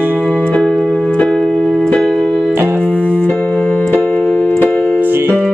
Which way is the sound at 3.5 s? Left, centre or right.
Centre.